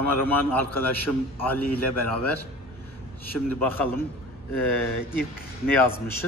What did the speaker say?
Kameraman arkadaşım Ali ile beraber. Şimdi bakalım ilk ne yazmışız.